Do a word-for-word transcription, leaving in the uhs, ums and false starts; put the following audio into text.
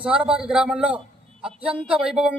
సారపాక గ్రామంలో అత్యంత వైభవంగా.